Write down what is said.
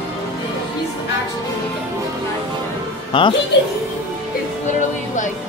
He's actually gonna make a Huh? It's literally like.